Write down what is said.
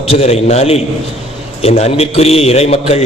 போற்றுகிற இந்நாளில் என் அன்பிற்குரிய இறை மக்கள்.